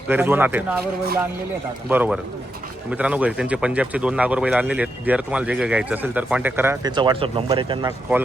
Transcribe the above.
घरी दोन आते. नागर बैल आणलेले आहेत आता. बरोबर. मित्रांनो, घरी त्यांचे पंजाबचे दोन नागोर बैल आणलेले आहेत. जर तुम्हाला जे घ्यायचं असेल तर कॉन्टॅक्ट करा. त्यांचा व्हॉट्सअप नंबर आहे, त्यांना कॉल.